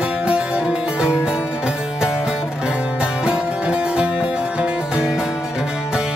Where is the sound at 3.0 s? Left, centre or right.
Centre.